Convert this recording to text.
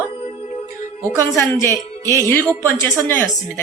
옥황상제의 7번째 선녀였습니다.